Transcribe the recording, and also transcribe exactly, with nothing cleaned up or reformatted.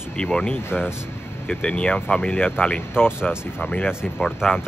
Y bonitas, que tenían familias talentosas y familias importantes.